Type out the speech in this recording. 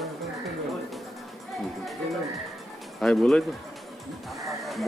હા, બોલો તો.